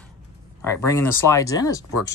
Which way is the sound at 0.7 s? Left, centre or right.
Centre.